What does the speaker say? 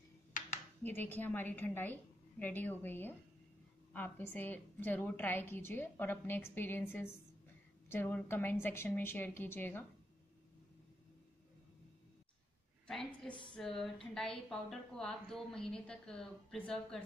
ये देखिए हमारी ठंडाई रेडी हो गई है। आप इसे ज़रूर ट्राई कीजिए और अपने एक्सपीरियंसेस ज़रूर कमेंट सेक्शन में शेयर कीजिएगा। फ्रेंड्स, इस ठंडाई पाउडर को आप 2 महीने तक प्रिजर्व कर